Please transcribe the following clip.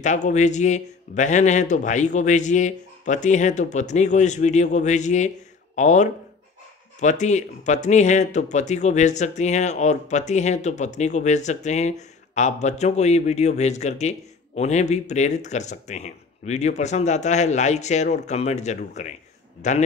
पिता को भेजिए, बहन है तो भाई को भेजिए, पति हैं तो पत्नी को इस वीडियो को भेजिए, और पत्नी है तो पति को भेज सकती हैं और पति हैं तो पत्नी को भेज सकते हैं। आप बच्चों को ये वीडियो भेज करके उन्हें भी प्रेरित कर सकते हैं। वीडियो पसंद आता है लाइक, शेयर और कमेंट ज़रूर करें। धन्यवाद।